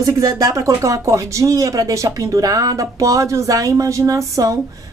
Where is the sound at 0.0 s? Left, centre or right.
Right.